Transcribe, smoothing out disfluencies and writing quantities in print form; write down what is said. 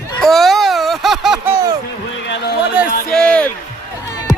O, হয়ে গেল। What a save!